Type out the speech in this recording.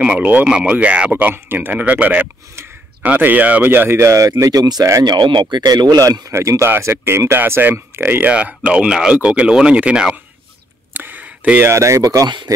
Cái màu lúa màu mỡ gà bà con, nhìn thấy nó rất là đẹp. Thì bây giờ thì Lê Trung sẽ nhổ một cái cây lúa lên rồi chúng ta sẽ kiểm tra xem cái độ nở của cái lúa nó như thế nào. Thì đây bà con, thì.